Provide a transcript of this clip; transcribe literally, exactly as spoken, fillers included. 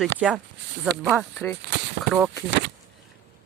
Життя за два-три кроки.